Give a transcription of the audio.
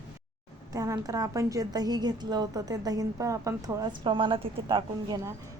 त्यानंतर आपण जे दही घेतलं होतं ते दही पण आपण थोड्याच प्रमाणात इथे टाकून घेणार.